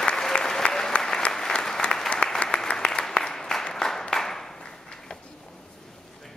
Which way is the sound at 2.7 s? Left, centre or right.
Left.